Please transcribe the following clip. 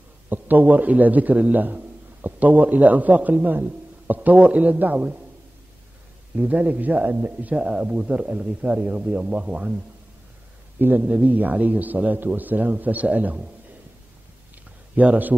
تطور إلى ذكر الله، تطور إلى إنفاق المال، تطور إلى الدعوة. لذلك جاء أبو ذر الغفاري رضي الله عنه إلى النبي عليه الصلاة والسلام فسأله: يا رسول